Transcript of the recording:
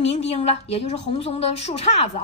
明钉了，也就是红松的树杈子。